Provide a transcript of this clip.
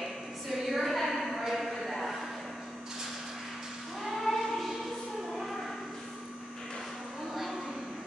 So you're heading right for that. What? You should just relax.